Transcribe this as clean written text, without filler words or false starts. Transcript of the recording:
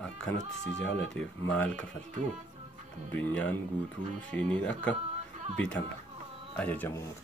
Akkanatti si jaalateef maal kafaltu? Addunyaan guutuu siiniin akka bitama ajajamuu.